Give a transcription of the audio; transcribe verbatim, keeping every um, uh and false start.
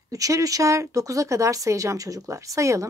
Üçer üçer dokuza kadar sayacağım çocuklar. Sayalım.